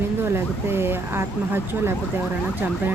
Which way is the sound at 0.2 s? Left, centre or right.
Centre.